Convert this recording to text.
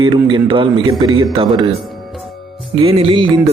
என்றால் மிகப்பெரிய தவறு. ஏனெனில் இந்த